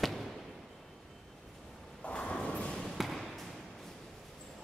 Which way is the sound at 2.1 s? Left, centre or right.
Centre.